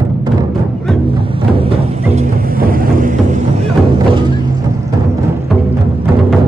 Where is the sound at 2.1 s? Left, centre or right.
Right.